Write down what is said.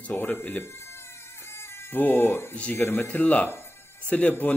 سۇغۇرۇپ ئېلىپ، «بۇ 20 تىللا، سىلى بۇنى